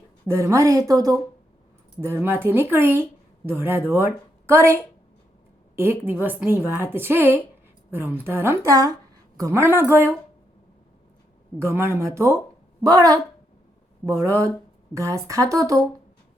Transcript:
દરમાં રહેતો હતો. દરમાંથી નીકળી દોડાદોડ કરે. એક દિવસની વાત છે, રમતા રમતા ગમાણમાં ગયો. ગમાણમાં તો બળદ ઘાસ ખાતો હતો.